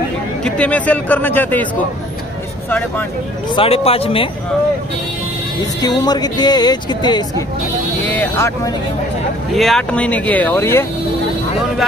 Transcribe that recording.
कितने में सेल करना चाहते हैं इसको? इसको 5.5. 5.5 में. इसकी उम्र कितनी है, एज कितनी है इसकी? ये 8 महीने के बच्चे. ये 8 महीने की है और ये? दोनों भी.